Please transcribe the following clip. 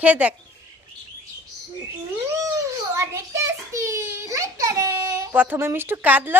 খেয়ে দেখ। অনেক টেস্টি, লাইক করে। প্রথমে মিষ্টু কাঁদলো।